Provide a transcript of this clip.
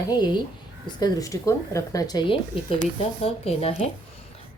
है, यही इसका दृष्टिकोण रखना चाहिए, ये कविता का कहना है।